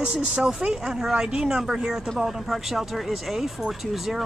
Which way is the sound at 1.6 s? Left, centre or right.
Centre.